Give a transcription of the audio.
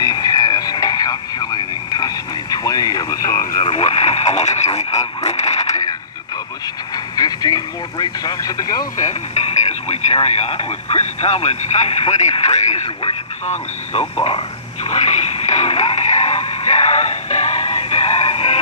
Task calculating, trust me, 20 of the songs out of what, almost 300 is published. 15 more great songs to go then, as we carry on with Chris Tomlin's top 20 praise and worship songs so far. 20.